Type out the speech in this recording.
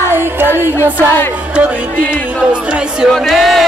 Hay cariños hay, todititos traicioneros.